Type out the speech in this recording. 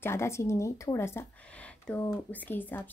ज़्यादा चीनी नहीं, थोड़ा सा, तो उसके हिसाब।